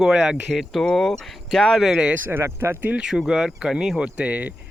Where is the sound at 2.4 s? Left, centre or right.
Right.